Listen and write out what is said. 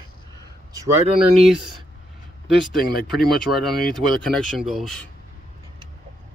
It's right underneath this thing, like pretty much right underneath where the connection goes.